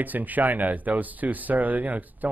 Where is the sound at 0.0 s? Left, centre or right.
Right.